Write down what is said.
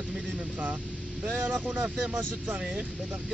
תמידי ממך, ואנחנו נעשה מה שצריך בדרכי.